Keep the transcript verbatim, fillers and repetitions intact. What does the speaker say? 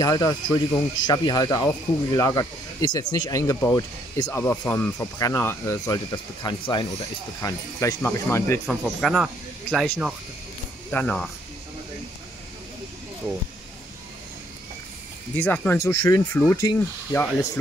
Halter, Entschuldigung, Stabi-Halter auch kugelgelagert, ist jetzt nicht eingebaut, ist aber vom Verbrenner, äh, sollte das bekannt sein oder ist bekannt. Vielleicht mache ich mal ein Bild vom Verbrenner gleich noch danach. So. Wie sagt man so schön, Floating? Ja, alles Floating.